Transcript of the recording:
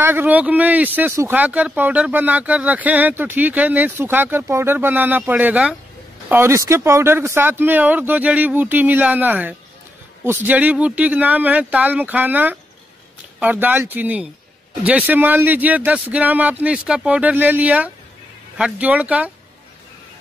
रोग में इसे सुखाकर पाउडर बनाकर रखे हैं तो ठीक है, नहीं सुखाकर पाउडर बनाना पड़ेगा। और इसके पाउडर के साथ में और दो जड़ी बूटी मिलाना है। उस जड़ी बूटी का नाम है ताल मखाना और दालचीनी। जैसे मान लीजिए 10 ग्राम आपने इसका पाउडर ले लिया हटजोड़ का।